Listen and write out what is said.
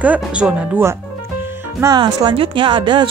ke zona 2. Nah, selanjutnya ada